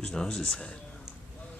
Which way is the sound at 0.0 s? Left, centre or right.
Centre.